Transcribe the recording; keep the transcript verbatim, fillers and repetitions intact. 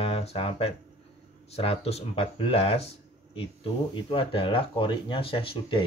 Sampai seratus empat belas itu itu adalah koriknya Syekh Sudais.